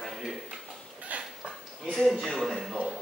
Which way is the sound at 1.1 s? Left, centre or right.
Right.